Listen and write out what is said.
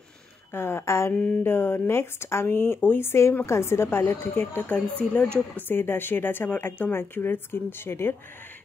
And next আমি ওই same concealer palette থেকে একটা কনসিলার যে শেড আছে আমার একদম অ্যাকিউরেট স্কিন শেডের।